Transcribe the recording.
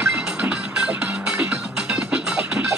(no speech)